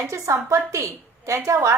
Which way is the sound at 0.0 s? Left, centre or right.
Right.